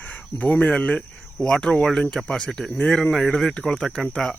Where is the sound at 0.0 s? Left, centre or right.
Left.